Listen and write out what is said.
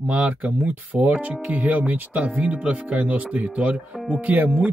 Marca muito forte que realmente está vindo para ficar em nosso território, o que é muito.